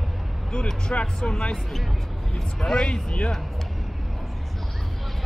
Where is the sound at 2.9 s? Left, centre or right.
Left.